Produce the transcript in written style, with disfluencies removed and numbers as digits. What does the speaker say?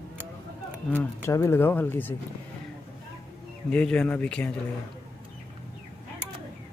चाबी लगाओ हल्की सी, ये जो है ना अभी खींच लेगा।